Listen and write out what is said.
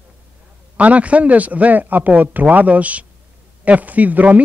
Ἀναχθέντες δὲ ἀπὸ Τρωάδος εὐθυδρομήσαντο.